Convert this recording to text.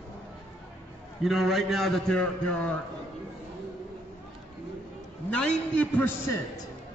You know, right now that there are 90%